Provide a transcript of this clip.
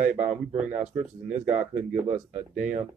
By, and we bring out scriptures, and this guy couldn't give us a damn